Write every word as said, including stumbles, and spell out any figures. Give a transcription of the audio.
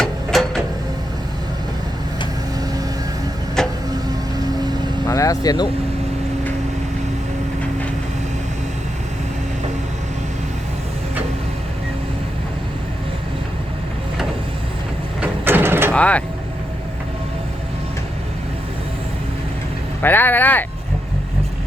มาแล้วเสียนุ ไป ไปได้ ไปได้